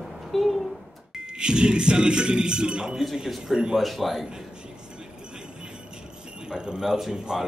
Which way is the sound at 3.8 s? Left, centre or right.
Centre.